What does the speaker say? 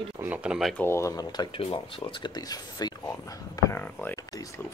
I'm not going to make all of them, it'll take too long. So let's get these feet on, apparently. These little